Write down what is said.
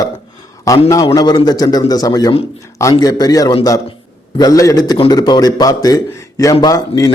அண்ணா உணவருந்த சென்றிருந்த சமயம் அங்கே பெரியார் வந்தார். வெள்ளை அடித்துக் கொண்டிருப்பவரை பார்த்து, ஏம்பா நீ